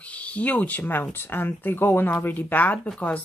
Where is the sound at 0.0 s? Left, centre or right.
Centre.